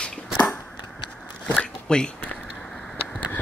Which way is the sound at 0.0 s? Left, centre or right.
Left.